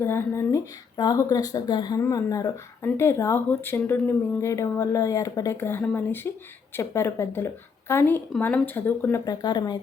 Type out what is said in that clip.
గ్రహణాన్ని రాహుగ్రస్త గ్రహణం అన్నారు. అంటే రాహు చంద్రుడిని మింగేయడం వల్ల ఏర్పడే గ్రహణం అనేసి చెప్పారు పెద్దలు. కానీ మనం చదువుకున్న ప్రకారం అయితే.